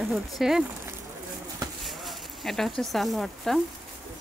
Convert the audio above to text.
এটা হচ্ছে সালোয়ারটা।